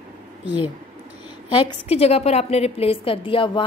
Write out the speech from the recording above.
ये x की जगह पर आपने रिप्लेस कर दिया।